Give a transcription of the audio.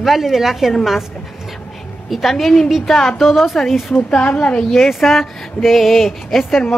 Valle de la Germasca. Y también invita a todos a disfrutar la belleza de este hermoso.